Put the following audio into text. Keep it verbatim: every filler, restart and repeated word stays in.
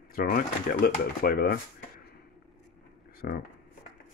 It's all right, you get a little bit of flavour there. So.